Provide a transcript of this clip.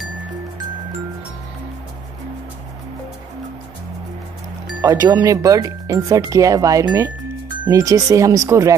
और जो हमने बर्ड इंसर्ट किया है वायर में, नीचे से हम इसको रैप।